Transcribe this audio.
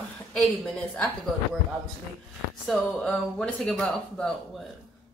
80 minutes. I have to go to work, obviously. So we're gonna take about what?